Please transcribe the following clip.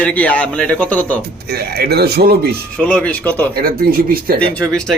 এটা কি মানে এটা কত কত? এটা তো 16 পিস। 16 পিস কত? এটা 320 টাকা। 320 টাকা।